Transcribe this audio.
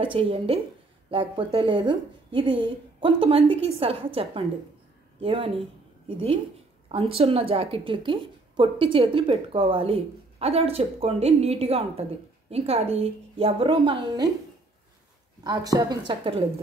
చేయండి, లేకపోతే లేదు. ఇది కొంతమందికి సలహా చెప్పండి, ఏమని, ఇది అంచున్న జాకెట్లకి పొట్టి చేతులు పెట్టుకోవాలి, అది ఒకటి చెప్పుకోండి, నీట్గా ఉంటుంది. ఇంకా అది ఎవరో మనల్ని ఆక్షేపించక్కర్లేదు.